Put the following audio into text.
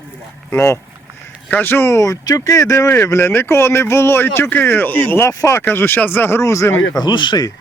Ну. Кажу, тюки диви, бля, нікого не було, і тюки, лафа, кажу, зараз загрузим. Глуши.